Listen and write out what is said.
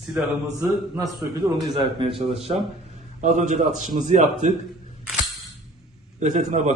Silahımızı nasıl sökülür onu izah etmeye çalışacağım. Az önce de atışımızı yaptık. Resetine bak.